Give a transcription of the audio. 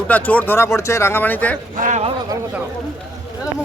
দুটা চোর ধরা পড়ছে রাঙাপানিতে।